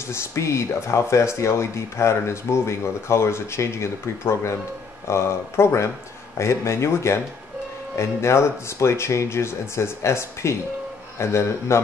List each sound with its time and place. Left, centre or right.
0.1 s speech: left